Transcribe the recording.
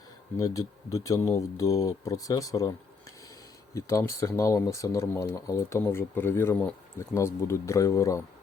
Не дотягнув до процесора, і там з сигналами все нормально. Але то ми вже перевіримо, як у нас будуть драйвера.